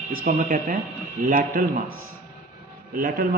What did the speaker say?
इसको हम लोग कहते हैं लैटरल मास। लैटरल।